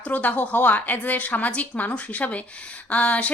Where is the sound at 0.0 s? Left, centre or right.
Left.